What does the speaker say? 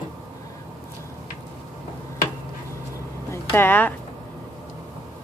Like that.